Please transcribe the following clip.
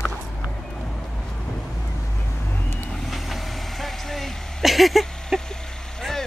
Taxi! Hello.